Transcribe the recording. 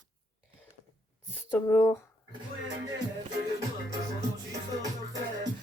Co to było?